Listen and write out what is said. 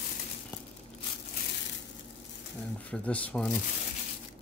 And for this one,